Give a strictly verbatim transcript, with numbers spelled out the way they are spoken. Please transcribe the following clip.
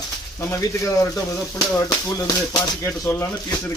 நம்ம வீட்டுக்காரர் வரட்டும், ஏதோ பிள்ளை வரட்டும், ஸ்கூல்ல இருந்து பார்த்து கேட்டு சொல்லலாம்னு பீஸ் இருக்கு.